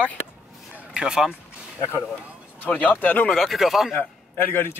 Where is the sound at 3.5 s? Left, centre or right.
Centre.